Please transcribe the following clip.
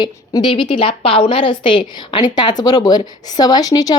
देवी तिला पावणार असते आणि त्याचबरोबर सवाष्णीच्या.